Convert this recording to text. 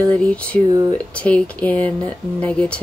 Ability to take in negative.